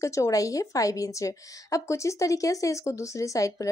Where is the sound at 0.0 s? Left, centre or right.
Left.